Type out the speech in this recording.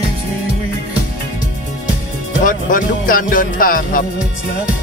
เพลิดเพลินทุกการเดินทางครับ